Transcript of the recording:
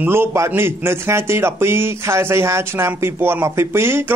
លោភបែបនេះ។ នៅថ្ងៃទី12ខែសីហាឆ្នាំ2022។